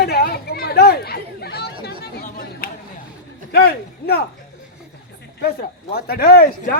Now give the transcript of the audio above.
டேய் டேய், என்ன பேசுற? வாத்த டேய்.